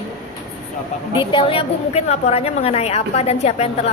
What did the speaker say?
Detailnya Bu, mungkin laporannya mengenai apa dan siapa yang terlapor.